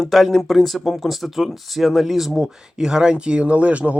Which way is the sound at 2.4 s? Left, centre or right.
Centre.